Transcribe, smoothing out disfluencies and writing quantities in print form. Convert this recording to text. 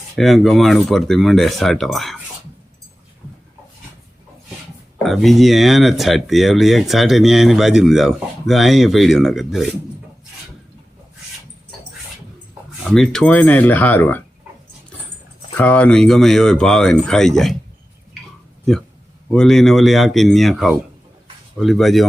એ ગમાણ ઉપરથી મંડે છાંટવા. આ બીજી અહીંયા નથી છાંટતી, ઓલી એક છાંટે ત્યાં એની બાજુમાં જાવ. જો અહીંયા પડ્યું નકર જોઈ. આ મીઠું હોય ને એટલે સારું ખાવાનું, ઈ ગમે એ હોય ભાવે ને ખાઈ જાય. જો ઓલી ને ઓલી હાકીને ત્યાં ખાવું, ઓલી બાજુ.